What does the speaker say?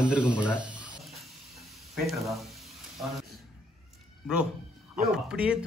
வந்திருக்கும் போல. பேசுறதா ப்ரோ? அப்படியே.